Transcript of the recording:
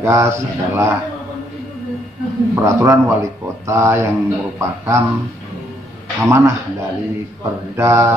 Gas adalah peraturan wali kota yang merupakan amanah dari Perda.